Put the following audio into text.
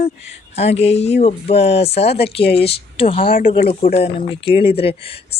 ಹಾಗೆ ಈ ಒಬ್ಬ ಸಾಧಕಿಯ ಎಷ್ಟು ಹಾಡುಗಳು ಕೂಡ ನಮಗೆ ಕೇಳಿದರೆ.